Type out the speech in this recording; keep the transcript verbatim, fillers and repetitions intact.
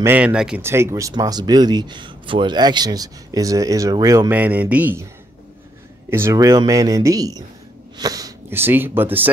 Man that can take responsibility for his actions is a is a real man indeed. Is a real man indeed. You see, but the